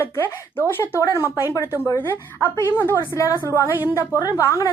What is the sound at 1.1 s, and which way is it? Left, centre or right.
Speech, left.